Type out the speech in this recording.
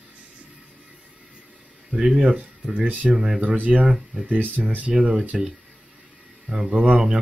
Привет, прогрессивные друзья, это Истинный Следователь. Была у меня